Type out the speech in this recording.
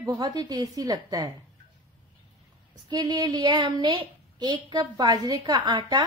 बहुत ही टेस्टी लगता है। उसके लिए लिया है हमने 1 कप बाजरे का आटा।